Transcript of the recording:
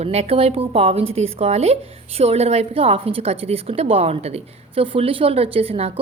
Neck వైపు పావు inch తీసుకోవాలి, షోల్డర్ వైపుకి హాఫ్ ఇంచు ఖర్చు తీసుకుంటే బాగుంటుంది. So full shoulder వచ్చేసి నాకు